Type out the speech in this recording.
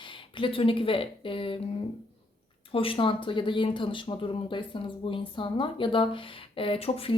Platonik ve hoşlantı ya da yeni tanışma durumundaysanız bu insanla ya da çok